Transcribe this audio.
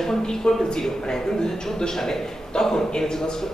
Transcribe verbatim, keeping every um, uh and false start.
যখন T equal to zero, মানে একদম দুই হাজার চোদ্দ সালে, তখন N is equals to.